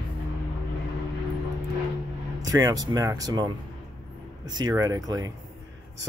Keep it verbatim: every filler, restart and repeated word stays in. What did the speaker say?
Three amps maximum, theoretically.